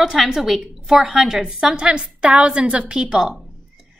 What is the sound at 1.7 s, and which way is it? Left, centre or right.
A woman's voice, centre.